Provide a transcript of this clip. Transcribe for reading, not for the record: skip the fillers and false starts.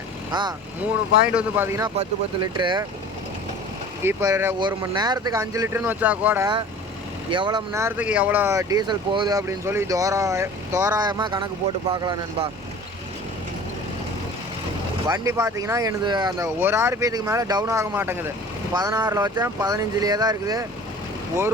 3 point வந்து பார்த்தீங்கன்னா 10 10 litre. இப்போ ஒரு மணி நேரத்துக்கு 5 லிட்டருன்னு வச்சா கூட எவ்வளோ மணி நேரத்துக்கு எவ்வளோ டீசல் போகுது அப்படின்னு சொல்லி தோராயமாக கணக்கு போட்டு பார்க்கலாம் நண்பா. வண்டி பார்த்தீங்கன்னா எனது அந்த ஒரு ஆர்பிஎத்துக்கு மேலே டவுன் ஆக மாட்டேங்குது. 16இல் வச்சேன், 15லேயே தான் இருக்குது. ஒரு